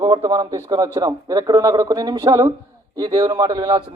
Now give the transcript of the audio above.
శుభవర్తమానం తీసుకొని వచ్చినాం. మీరు ఎక్కడున్నా కూడా కొన్ని నిమిషాలు ఈ దేవుని మాటలు వినాల్సింది.